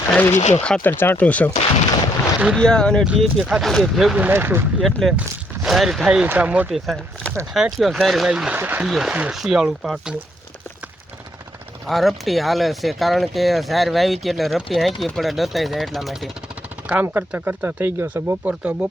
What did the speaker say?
આવી રીતનું ખાતર છાંટું છું. યુરિયા અને ડીએપી ખાતર બે ભેગું નાખ્યું એટલે ઝાર ઘાઈ ઘા મોટી થાય. હાંઠિયો ઝાર વાવી છે છીએ શિયાળુ પાકની. આ રપટી હાલે છે, કારણ કે ઝાર વાવી હતી એટલે રપટી હાંકવી પડે, દતાઈ જાય એટલા માટે. કામ કરતાં કરતાં થઈ ગયો છે બપોર તો.